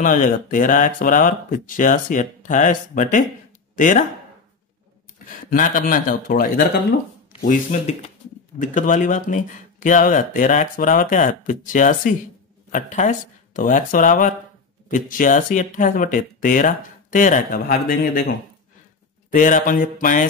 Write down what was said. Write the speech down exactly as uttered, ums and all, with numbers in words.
हो जाएगा तेरह एक्स बराबर पिचासी अट्ठाईस बटे तेरह। ना करना चाहो थोड़ा इधर कर लो, कोई इसमें दिक, दिक्कत वाली बात नहीं। क्या होगा तेरह एक्स बराबर क्या है पिचासी अट्ठाईस, तो एक्स बराबर पिचासी अट्ठाईस बटे तेरह, तेरह का भाग देंगे। देखो तेरह पंजे पैंतीस।